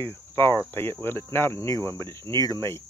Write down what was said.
Fire pit. Well, it's not a new one, but it's new to me.